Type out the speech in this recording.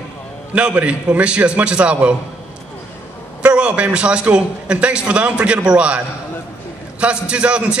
Nobody will miss you as much as I will. Farewell, Bainbridge High School, and thanks for the unforgettable ride. Class of 2010.